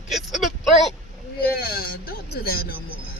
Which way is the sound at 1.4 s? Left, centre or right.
Left.